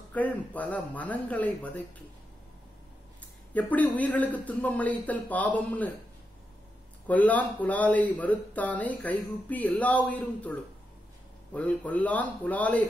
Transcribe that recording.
சொற்கள் பல மனங்களை வதைக்கும். எப்படி உயிர்களுக்கு துன்பம் அளித்தல் பாபம்னு கொல்லான் புலாலை மறுத்தானை கைகூப்பி எல்லா உயிரும் தொழும். கொல்லான் புலாலை.